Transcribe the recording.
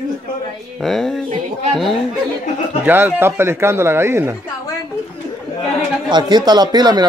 Ya está peliscando la gallina. Aquí está la pila, mira.